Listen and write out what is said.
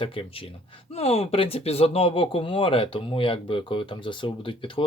Таким чином. Ну, в принципі, з одного боку море, тому якби коли там ЗСУ будуть підходити.